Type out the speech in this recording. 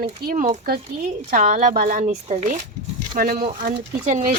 మనకి మొక్కకి చాలా బలాన్ని ఇస్తుంది. మనము కిచెన్ వేస్ట్.